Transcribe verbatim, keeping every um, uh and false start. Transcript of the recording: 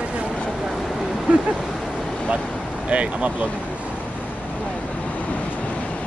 But hey, I'm uploading this.